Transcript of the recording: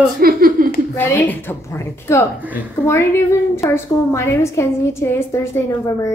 Ready? Go. Good morning, New Vision Charter School. My name is Kenzie. Today is Thursday, November